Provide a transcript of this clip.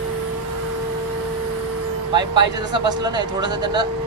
Pipe पाहिजे जसं बसलं नाही, थोडंसं त्यांना.